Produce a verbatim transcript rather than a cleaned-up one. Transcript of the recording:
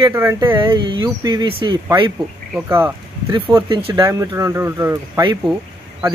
అంటే UPVC pipe, ఒక three fourth inch diameter ఉన్నటువంటి పైపు. అది.